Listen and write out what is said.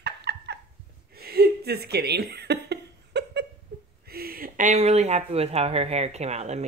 Just kidding. I am really happy with how her hair came out. Let me